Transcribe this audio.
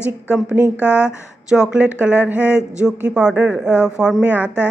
Company का chocolate colour है जो कि पाउडर फॉर्म में आता।